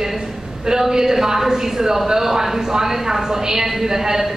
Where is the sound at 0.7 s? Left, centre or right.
Centre.